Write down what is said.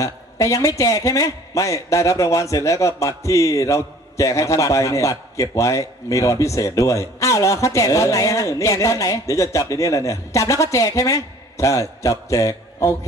แต่ยังไม่แจกใช่ไหม ไม่ได้รับรางวัลเสร็จแล้วก็บัตรที่เราแจกให้ท่านไปเนี่ยเก็บไว้มีรางวัลพิเศษด้วย อ้าวเหรอเขาแจกตอนไหนฮะแจกตอนไหน เดี๋ยวจะจับเดี๋ยวนี้แหละเนี่ย จับแล้วก็แจกใช่ไหม ใช่จับแจก โอเค